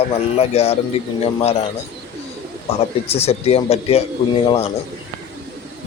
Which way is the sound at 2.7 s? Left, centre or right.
Left.